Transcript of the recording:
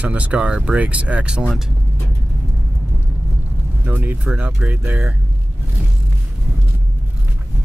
On this car, brakes excellent. No need for an upgrade there.